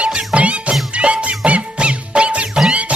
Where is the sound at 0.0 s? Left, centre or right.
Right.